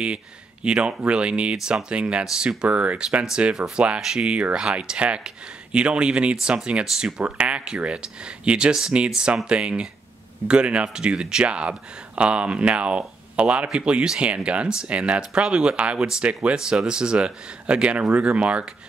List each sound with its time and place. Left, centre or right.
0.7 s speech: centre